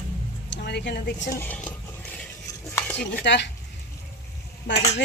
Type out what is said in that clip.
আমার এখানে দেখছেন চিনিটা ভাজা হয়ে।